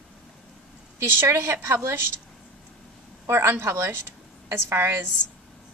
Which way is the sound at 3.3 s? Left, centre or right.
Right.